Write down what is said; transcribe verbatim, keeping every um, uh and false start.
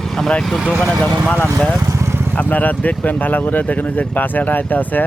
আমরা একটু দোকানে যাবো, মাল আনবে। আপনারা দেখবেন ভালো করে। দেখেন যে বাস এটা আইতে আছে।